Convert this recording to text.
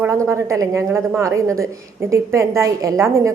പറഞ്ഞിട്ടല്ലേ ഞങ്ങളത് മാറിയുന്നത്. എന്നിട്ട് ഇപ്പം എന്തായി? എല്ലാം നിന്നെ.